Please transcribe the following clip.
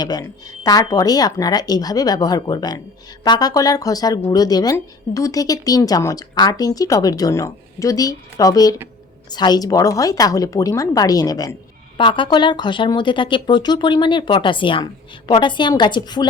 নেবেন, তারপরেই আপনারা এইভাবে ব্যবহার করবেন। পাকা কলার খোসার গুঁড়ো দেবেন 2 থেকে 3 চামচ 8 ইঞ্চি টবের জন্য। যদি টবের সাইজ বড় হয় তাহলে পরিমাণ বাড়িয়ে নেবেন। পাকা কলার খোসার মধ্যে থাকে প্রচুর পরিমাণের পটাশিয়াম। পটাশিয়াম গাছে ফুল